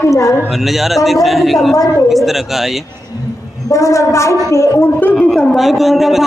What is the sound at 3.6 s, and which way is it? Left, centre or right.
A man's voice, left.